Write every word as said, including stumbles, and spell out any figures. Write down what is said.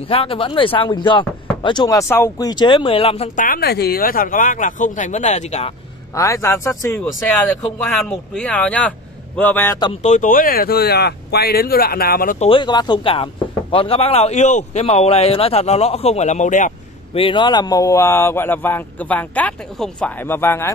Khác thì vẫn phải sang bình thường. Nói chung là sau quy chế mười lăm tháng tám này thì nói thật các bác là không thành vấn đề gì cả. Đấy, dàn sắt xi của xe thì không có han một tí nào nhá. Vừa về tầm tối tối này thôi à, quay đến cái đoạn nào mà nó tối các bác thông cảm. Còn các bác nào yêu cái màu này nói thật là nó không phải là màu đẹp, vì nó là màu à, gọi là vàng vàng cát thì cũng không phải, mà vàng áng.